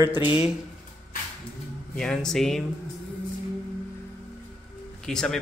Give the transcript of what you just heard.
3. Yan, same. Kisame.